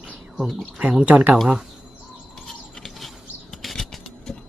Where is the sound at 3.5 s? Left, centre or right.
Centre.